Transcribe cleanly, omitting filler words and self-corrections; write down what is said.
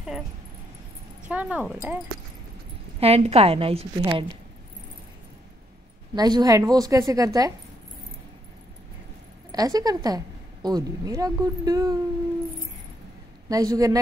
छाना हो रहा है। हैंड का है नाइशू के hand? Naishu hand wash कैसे करता है? ऐसे करता है। ओ मेरा गुड्डू नाइशू के।